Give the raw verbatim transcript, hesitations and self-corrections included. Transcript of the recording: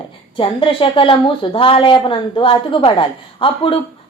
చంద్రశకలము సుధాలేపనంతో అతుకుబడాలి. అప్పుడు.